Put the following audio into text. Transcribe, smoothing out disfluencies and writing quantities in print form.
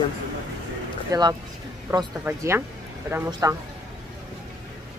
Пила просто в воде, потому что